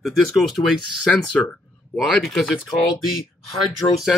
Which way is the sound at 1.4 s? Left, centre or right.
Left.